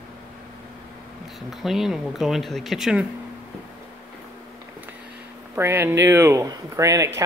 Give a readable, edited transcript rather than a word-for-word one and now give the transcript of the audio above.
Nice and clean. And we'll go into the kitchen. Brand new granite